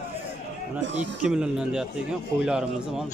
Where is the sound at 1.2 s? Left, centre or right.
Centre.